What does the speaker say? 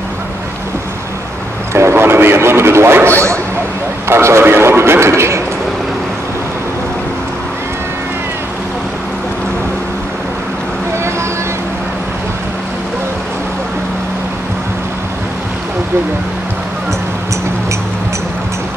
Have run in the Unlimited Lights. I'm sorry, the Unlimited Vintage.